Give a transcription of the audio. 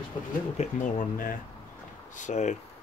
Just put a little bit more on there. So.